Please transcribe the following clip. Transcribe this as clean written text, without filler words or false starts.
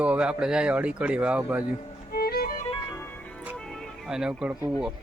તો હવે આપણે જઈએ અડીકડી વાવ બાજુ. અને નવઘણ કૂવો.